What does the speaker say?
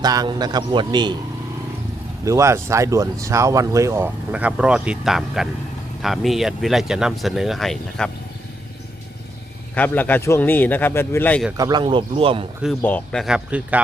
ต่างๆนะครับงวดนี้ หรือว่าสายด่วนเช้าวันหวยออกนะครับ รอติดตามกัน ถ้ามีแอดวิไลจะนำเสนอให้นะครับ ครับแล้วก็ช่วงนี้นะครับแอดวิไลก็กำลังรวบรวมคือบอกนะครับ คือกล่าว